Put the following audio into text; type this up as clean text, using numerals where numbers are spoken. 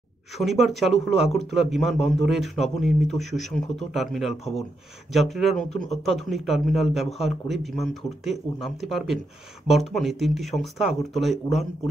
শনিবার চালু হলো আগরতলা বিমানবন্দরের নবনির্মিত সুসংহত টার্মিনাল ভবন। যাত্রীরা নতুন অত্যাধুনিক টার্মিনাল ব্যবহার করে বিমান ধরতে ও নামতে পারবেন। বর্তমানে তিনটি সংস্থা আগরতলায় উড়ান।